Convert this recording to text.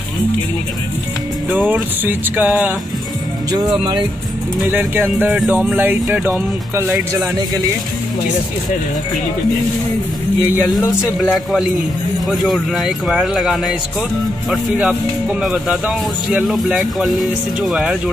Door switch का जो हमारे मिरर के अंदर डोम लाइट है, डोम का लाइट जलाने के लिए ये येलो से ब्लैक वाली को जोड़ना है, एक वायर लगाना है इसको। और फिर आपको मैं बताता हूँ उस येलो ब्लैक वाले से जो वायर जोड़ा।